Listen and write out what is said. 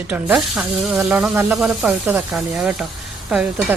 ണ്ട്. അത് നല്ലോണം നല്ലപോലെ പഴുത്ത തക്കാളിയാണ് കേട്ടോ. പഴുത്ത.